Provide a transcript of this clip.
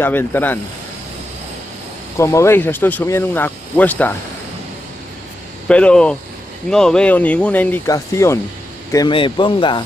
Villabeltrán. Como veis, estoy subiendo una cuesta, pero no veo ninguna indicación que me ponga